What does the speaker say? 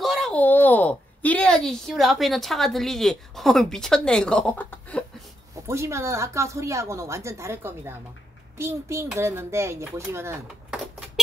거라고. 이래야지 씨, 우리 앞에 있는 차가 들리지. 미쳤네 이거. 보시면은 아까 소리하고는 완전 다를 겁니다. 아마 삥삥 그랬는데 이제 보시면은.